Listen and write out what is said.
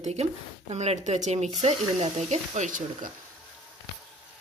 നമ്മളെടുത്ത് വെച്ച ഈ മിക്സ് ഇതിന്റെ അകത്തേക്ക് ഒഴിച്ചു കൊടുക്കുക.